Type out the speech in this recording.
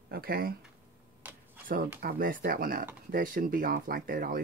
Okay, so I messed that one up. That shouldn't be off like that at all.